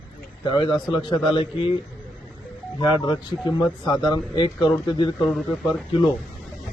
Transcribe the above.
त्यावेळेस असं लक्षात आलं की ह्या ड्रग्सची किंमत साधारण 1 करोड ते 1.5 करोड रुपये पर किलो.